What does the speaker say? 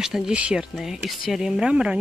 Конечно, десертные из серии мрамора.